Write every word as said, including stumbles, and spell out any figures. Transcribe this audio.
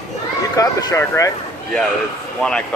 You caught the shark, right? Yeah, it's one I caught.